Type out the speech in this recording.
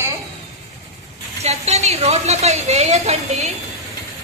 చెత్తని రోడ్లపై వేయకండి.